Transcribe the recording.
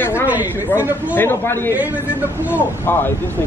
Around with you, bro. It's in the pool. Ain't nobody. The game is in the pool. All right, this nigga.